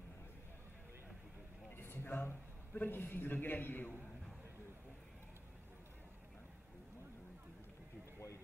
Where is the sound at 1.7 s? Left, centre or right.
Left.